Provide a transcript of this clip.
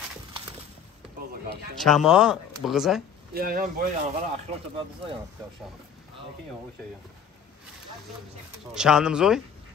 Çəma bıqızay? Ya, boya yana, vara axirot da bıza yana, yavşan. Lekin yo'q, şey. Çandım zoy?